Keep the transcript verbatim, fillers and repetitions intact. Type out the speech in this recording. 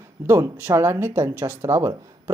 दोन, शाळांनी त्यांच्या स्तरावर.